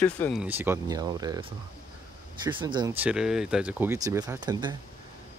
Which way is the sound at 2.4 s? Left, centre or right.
Centre.